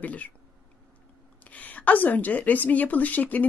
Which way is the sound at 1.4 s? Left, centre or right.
Left.